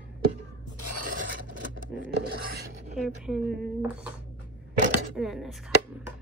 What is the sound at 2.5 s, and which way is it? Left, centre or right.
Filing, right.